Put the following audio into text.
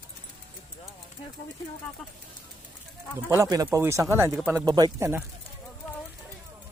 Doon pa lang, pinagpawisan ka na, hindi ka pa nagbabike niyan ha.